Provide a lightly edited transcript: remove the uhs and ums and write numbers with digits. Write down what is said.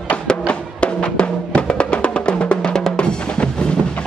(no speech)